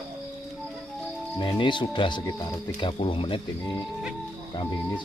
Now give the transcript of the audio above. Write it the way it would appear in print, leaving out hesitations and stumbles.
Nah, ini sudah sekitar 30 menit ini kambing ini.